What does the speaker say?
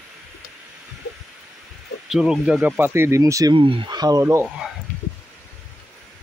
Curug Jagapati di musim halodo.